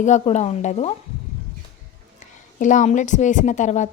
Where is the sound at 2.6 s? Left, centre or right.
Left.